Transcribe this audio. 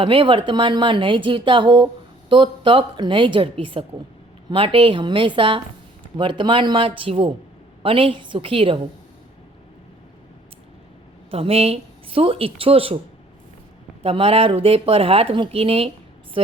તમે વર્તમાનમાં નહીં જીવતા હો તો તક નહીં ઝડપી શકો. માટે હંમેશા વર્તમાનમાં જીવો અને સુખી રહો. તમે શું ઈચ્છો છો? તમારા હૃદય પર હાથ મૂકીને.